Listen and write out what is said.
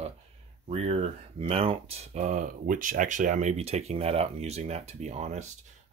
Rear mount, which actually I may be taking that out and using that, to be honest.